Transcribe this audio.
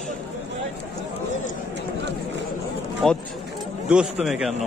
Ot do'stim ekan.